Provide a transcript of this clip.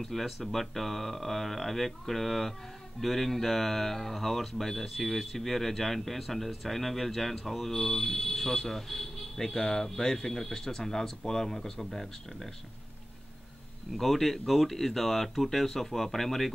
Less, but are awake during the hours by the severe, severe joint pains, and the synovial joints how shows like bare finger crystals and also polar microscope direction. Gout is the two types of primary.